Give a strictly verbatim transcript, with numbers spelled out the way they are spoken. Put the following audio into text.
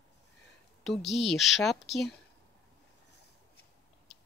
Тугие шапки.